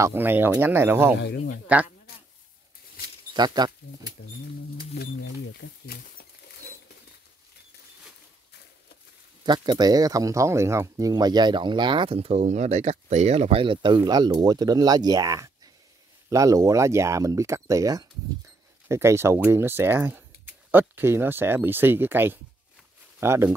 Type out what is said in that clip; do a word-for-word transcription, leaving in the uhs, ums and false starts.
Này nhánh này đúng không? Ừ, đúng rồi. Cắt. Cắt cắt. Từ từ nó, nó, nó bung ra bây giờ cắt chưa? Cắt cái tỉa cái thông thoáng liền không? Nhưng mà giai đoạn lá thường thường để cắt tỉa là phải là từ lá lụa cho đến lá già. Lá lụa lá già mình biết cắt tỉa. Cái cây sầu riêng nó sẽ ít khi nó sẽ bị si cái cây. Đó, đừng.